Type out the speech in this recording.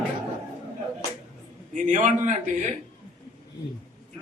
నేనేమంటున్నా అంటే.